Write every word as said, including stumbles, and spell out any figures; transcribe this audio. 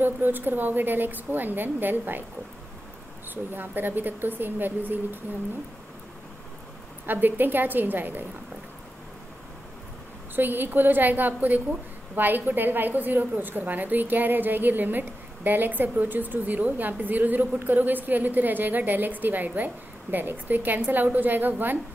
Approach करवाओगे del x को and then del Y को। सो, यहाँ पर अभी तक तो सेम वैल्यूज ही लिखी है हमने। अब देखते हैं क्या चेंज आएगा यहाँ पर। सो, ये इक्वल हो जाएगा आपको, देखो y को डेल वाई को जीरो अप्रोच करवाना है तो ये क्या रह जाएगी limit del x approaches to zero, यहाँ पे zero zero put करोगे इसकी वैल्यू तो रह जाएगा del x divide by del x, तो ये कैंसिल आउट हो जाएगा वन।